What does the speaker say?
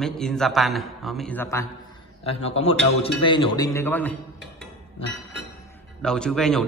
Made in Japan này, nó made in Japan. Đây, nó có một đầu chữ V nhổ đinh đây các bác này. Đây. Đầu chữ V nhổ.